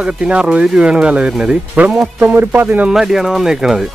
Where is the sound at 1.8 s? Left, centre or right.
Right.